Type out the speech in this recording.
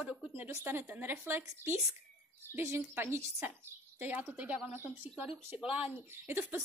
Dokud nedostane ten reflex, písk, běžím k paničce. Já to teď dávám na tom příkladu přivolání. Je to v